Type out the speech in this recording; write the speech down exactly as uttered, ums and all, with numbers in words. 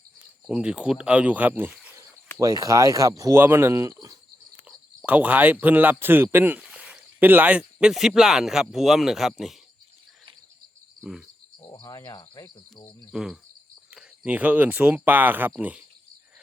ผมจะขุดเอาอยู่ครับนี่ ไว้ขายครับ หัวมันนั่นเขาขายเพิ่นรับซื้อเป็นเป็นหลายเป็นสิบล้านครับ หัวมันนะครับ นี่ โอ้หายากเลยต้นโสมนี่ อืมนี่เขาเอิ่นโสมปลาครับนี่